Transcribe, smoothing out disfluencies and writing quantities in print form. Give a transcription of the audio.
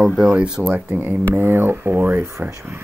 Probability of selecting a male or a freshman.